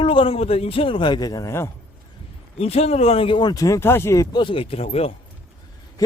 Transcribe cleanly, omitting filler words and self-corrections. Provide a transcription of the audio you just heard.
서울로 가는 것보다 인천으로 가야 되잖아요. 인천으로 가는 게 오늘 저녁 5시에 버스가 있더라고요.